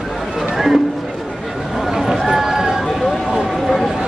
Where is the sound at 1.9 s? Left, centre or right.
Centre.